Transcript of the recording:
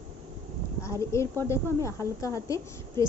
আর এরপর দেখো আমি হালকা হাতে।